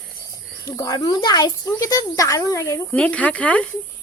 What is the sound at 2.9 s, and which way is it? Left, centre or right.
Speech, centre.